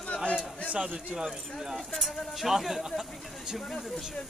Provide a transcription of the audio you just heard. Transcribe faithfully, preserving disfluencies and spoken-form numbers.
Ay bir saat ötür abicim ya. Çılgın. Çılgın demiş.